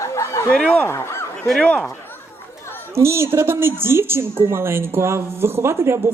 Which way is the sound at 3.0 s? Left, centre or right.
Right.